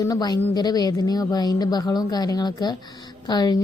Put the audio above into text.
ഭയങ്കര വേദനയും അപ്പോൾ അതിന്റെ ബഹളവും കാര്യങ്ങളൊക്കെ കഴിഞ്ഞു.